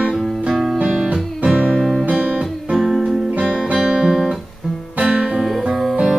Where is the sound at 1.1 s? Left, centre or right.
Right.